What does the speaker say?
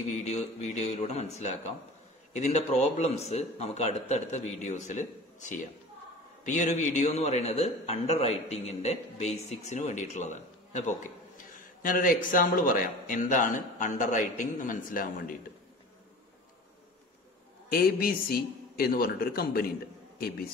വീഡിയോയിലൂടെ മനസ്സിലാക്കാം. ഇതിന്റെ പ്രോബ്ലംസ് നമുക്ക് അടുത്തടുത്ത വീഡിയോസിൽ ചെയ്യാം. ഈ ഒരു വീഡിയോ എന്ന് പറയുന്നത് അണ്ടർ റൈറ്റിംഗിന്റെ ബേസിക്സിന് വേണ്ടിയിട്ടുള്ളതാണ്. അപ്പൊ ഓക്കെ, ഞാനൊരു എക്സാമ്പിൾ പറയാം എന്താണ് അണ്ടർ റൈറ്റിംഗ് എന്ന് മനസ്സിലാകാൻ വേണ്ടിയിട്ട്. ABC എന്ന് പറഞ്ഞിട്ടൊരു കമ്പനി ഉണ്ട്. ABC.